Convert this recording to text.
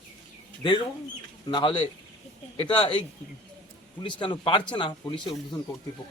দেখব, না হলে এটা এই পুলিশ কেন পারছে না, পুলিশের ঊর্ধ্বতন কর্তৃপক্ষ।